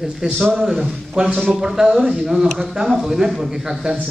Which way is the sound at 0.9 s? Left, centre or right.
Right.